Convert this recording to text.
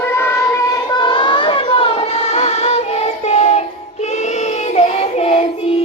তোর গোড়া খেতে কি দেখেছি।